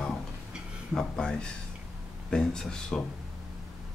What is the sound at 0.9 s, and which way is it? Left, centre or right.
Speech, centre.